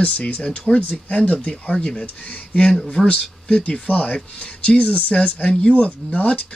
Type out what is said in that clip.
And towards the end of the argument, in verse 55, Jesus says, "And you have not